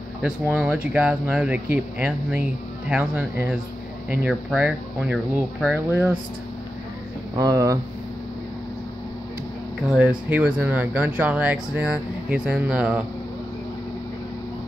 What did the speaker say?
Just want to let you guys know to keep Anthony Townsend in your prayer, on your little prayer list. Because he was in a gunshot accident. He's in the